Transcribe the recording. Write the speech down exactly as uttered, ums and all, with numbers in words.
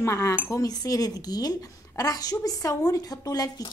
معاكم يصير ثقيل. راح شو بتسوون؟ تحطوا له.